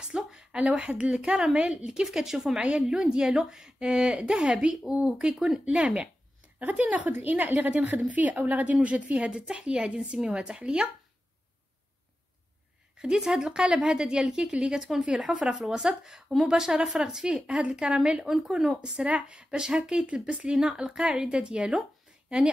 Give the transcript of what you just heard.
نحصلوا على واحد الكراميل اللي كيف كتشوفوا معايا اللون ديالو ذهبي وكيكون لامع. غادي ناخذ الإناء اللي غادي نخدم فيه اولا غادي نوجد فيه هذه التحلية، هذه نسميوها تحلية. خديت هذا القالب هذا ديال الكيك اللي كتكون فيه الحفرة في الوسط، ومباشرة فرغت فيه هذا الكراميل، ونكونوا سراع باش هكا يتلبس لينا القاعدة ديالو. يعني.